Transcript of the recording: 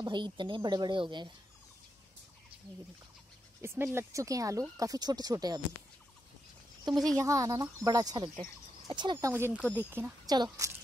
भाई इतने बड़े बड़े हो गए। ये देखो इसमें लग चुके हैं आलू, काफ़ी छोटे छोटे अभी। तो मुझे यहाँ आना ना बड़ा अच्छा लगता है, अच्छा लगता है मुझे इनको देख के ना। चलो।